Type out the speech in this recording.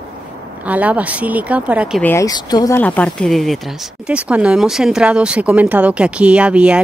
A la basílica para que veáis toda la parte de detrás. Antes, cuando hemos entrado, os he comentado que aquí había